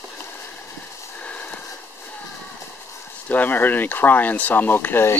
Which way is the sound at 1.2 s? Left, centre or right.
Centre.